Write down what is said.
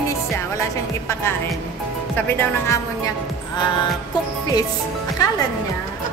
Siya, wala siyang ipakain. Sabi daw ng amo niya, cook fish. Akala niya.